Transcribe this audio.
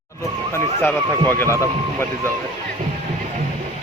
आणि सारा थकवा गेला. आता मध्ये जाऊया.